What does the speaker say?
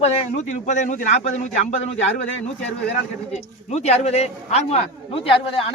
30, 130, 140, 150, 160, 160 வேற ஆள் கேட்டுருச்சு. 160 ஆறுமா 160.